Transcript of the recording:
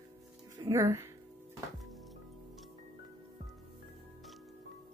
Your finger.